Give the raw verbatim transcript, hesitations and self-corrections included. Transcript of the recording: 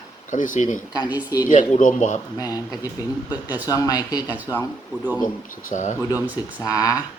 ครั้งที่สี่นี่ ครั้งที่สี่ แยกอุดมบ่ครับ แม่นก็จะเป็นกระทรวงใหม่คือกระทรวงอุดม อุดมศึกษา อุดมศึกษา